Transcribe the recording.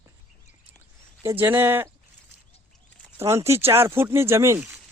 કે જેને 3થી 4 ફૂટની જમીન.